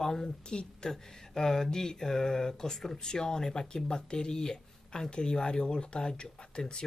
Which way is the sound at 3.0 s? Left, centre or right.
Left.